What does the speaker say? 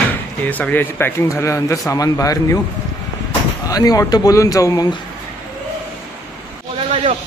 हे सगळे याची पॅकिंग झाल्यानंतर सामान बाहेर नेऊ आणि ऑटो बोलून जाऊ मग.